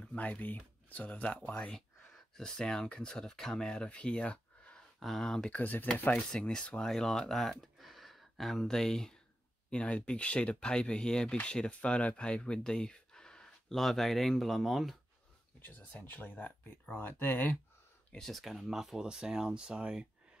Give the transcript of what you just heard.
Maybe sort of that way, the sound can sort of come out of here, because if they're facing this way like that, and the, you know, the big sheet of paper here, big sheet of photo paper with the Live 8 emblem on, which is essentially that bit right there, it's just going to muffle the sound. So